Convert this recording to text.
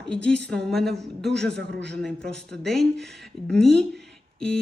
І дійсно, у мене дуже загружений просто день, дні. І